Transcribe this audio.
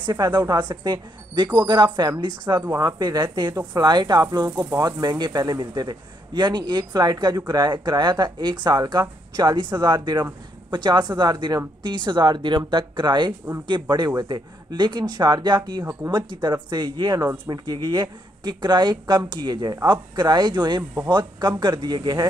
फ़ायदा उठा सकते हैं? देखो, अगर आप फैमिलीज़ के साथ वहाँ पे रहते हैं तो फ़्लाइट आप लोगों को बहुत महंगे पहले मिलते थे, यानी एक फ़्लाइट का जो किराया था एक साल का 40,000 दिरहम, 50,000 दिरहम, 30,000 दिरहम तक किराए उनके बढ़े हुए थे। लेकिन शारजाह की हुकूमत की तरफ से ये अनाउंसमेंट की गई है कि किराए कम किए जाए। अब किराए जो हैं बहुत कम कर दिए गए हैं।